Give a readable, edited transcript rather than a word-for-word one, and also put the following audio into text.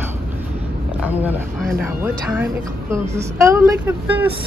But I'm gonna find out what time it closes. Oh, look at this.